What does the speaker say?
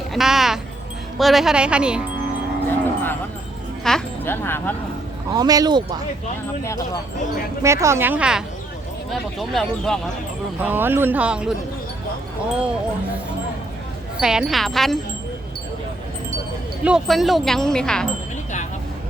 อันนี้เปิดไว้เท่าไหร่คะนี่ 150,000 คะ 150,000 อ๋อแม่ลูกบ่ แม่ครับแม่กระทอง แม่ทองยังค่ะ แม่ผสมแล้วรุ่นทองครับรุ่นทอง อ๋อรุ่นทองรุ่น โอ้150,000ลูกเพิ่นลูกยังนี่ค่ะ อเมริกาครับ